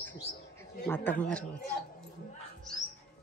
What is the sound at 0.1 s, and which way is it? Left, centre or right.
Bird, left.